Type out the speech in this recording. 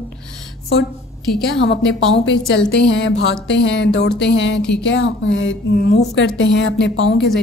Foot, ठीक है। हम अपने पाँव पे चलते हैं, भागते हैं, दौड़ते हैं, ठीक है, मूव करते हैं अपने पाँव के।